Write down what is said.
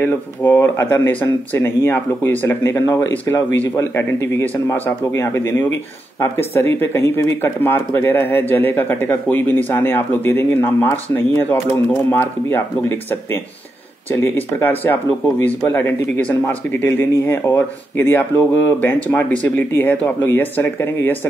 For other nation से नहीं है, आप लोग को ये सेलेक्ट नहीं करना होगा। इसके अलावा visible identification marks आप लोग को यहाँ पे देनी होगी। आपके शरीर पे कहीं पे भी कट मार्क वगैरह है, जले का कटे का कोई भी निशान है, आप लोग दे देंगे। ना मार्क्स नहीं है तो आप लोग नो मार्क भी आप लोग लिख सकते हैं। चलिए, इस प्रकार से आप लोग को visible identification marks की डिटेल देनी है। और यदि आप लोग bench mark disability है तो आप लोग यस सेलेक्ट करेंगे। यस।